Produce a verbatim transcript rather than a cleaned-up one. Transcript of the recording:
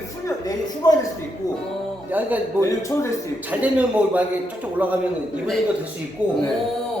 후년 내년 후반일 수도 있고 어. 야, 그러니까 뭐 내년 초 될 수도 있고. 잘 되면 뭐 만약에 쭉쭉 올라가면 이번 연도 될 수 있고. 네. 오.